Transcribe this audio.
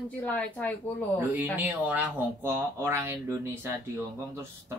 Cilai cai ku lho. Lu ini orang Hongkong, orang Indonesia di Hongkong terus.